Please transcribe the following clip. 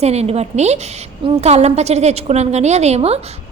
వాటిని. ఇంకా అల్లం పచ్చడి తెచ్చుకున్నాను కానీ అదేమో.